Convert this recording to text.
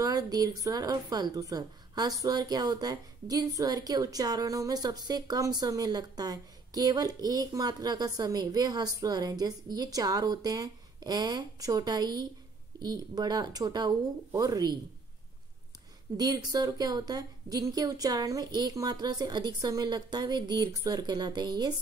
स्वर, दीर्घ स्वर और फालतू स्वर। ह्रस्व स्वर क्या होता है? जिन स्वर के उच्चारणों में सबसे कम समय लगता है, केवल एक मात्रा का समय, वे ह्रस्व स्वर हैं। जैसे ये चार होते हैं, ए, छोटा ई, ई बड़ा, छोटा ऊ और री। दीर्घ स्वर क्या होता है? जिनके उच्चारण में एक मात्रा से अधिक समय लगता है वे दीर्घ स्वर कहलाते हैं। ये।